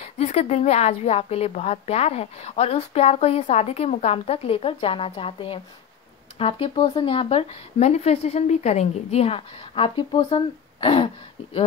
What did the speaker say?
जिसके दिल में आज भी आपके लिए बहुत प्यार है और उस प्यार को ये शादी के मुकाम तक लेकर जाना चाहते हैं। आपके पर्सन यहाँ पर मैनिफेस्टेशन भी करेंगे। जी हाँ, आपके पर्सन।